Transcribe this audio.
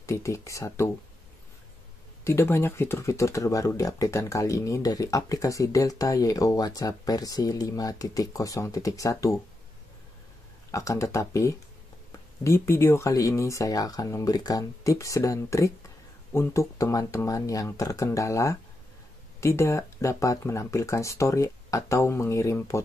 Tidak banyak fitur-fitur terbaru di updatean kali ini dari aplikasi Delta YO WhatsApp versi 5.0.1. Akan tetapi, di video kali ini saya akan memberikan tips dan trik untuk teman-teman yang terkendala tidak dapat menampilkan story atau mengirim foto.